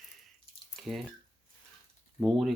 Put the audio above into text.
이렇게 몽우리.